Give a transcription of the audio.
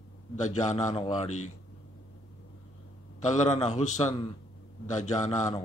د جانان غواړي، تل رانه حسن د جانان.